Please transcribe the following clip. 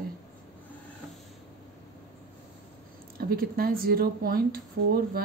अभी कितना है, 0.41।